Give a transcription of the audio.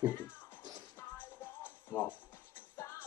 No.